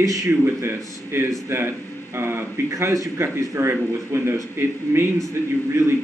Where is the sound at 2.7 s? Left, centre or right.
Right.